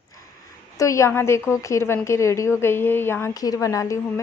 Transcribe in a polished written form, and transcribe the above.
तो यहाँ देखो खीर बन के रेडी हो गई है। यहाँ खीर बना ली हूँ मैं।